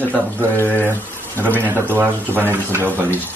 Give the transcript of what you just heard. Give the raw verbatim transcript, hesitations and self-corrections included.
Etap e, robienia tatuażu, trzeba najpierw sobie ogolić.